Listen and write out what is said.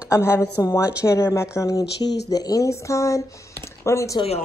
I'm having some white cheddar macaroni and cheese, the Annie's kind. Let me tell y'all.